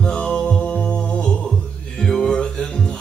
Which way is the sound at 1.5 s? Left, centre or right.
Centre.